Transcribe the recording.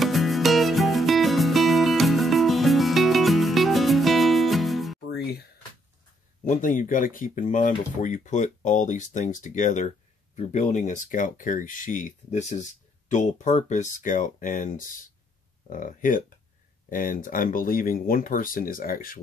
One thing you've got to keep in mind before you put all these things together, if you're building a Scout Carry sheath, this is dual purpose Scout and hip, and I'm believing one person is actually